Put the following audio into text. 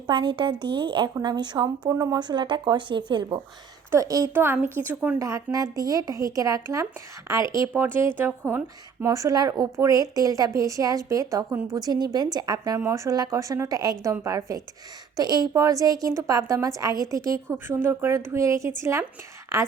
পানিটা দিয়েই এখন আমি সম্পূর্ণ মশলাটা কষিয়ে ফেলবো। তো এই তো আমি কিছুক্ষণ ঢাকনা দিয়ে ঢেকে রাখলাম। আর এ পর্যায়ে যখন মশলার উপরে তেলটা ভেসে আসবে তখন বুঝে নেবেন যে আপনার মশলা কষানোটা একদম পারফেক্ট। তো এই পর্যায়ে কিন্তু পাবদা মাছ আগে থেকেই খুব সুন্দর করে ধুয়ে রেখেছিলাম।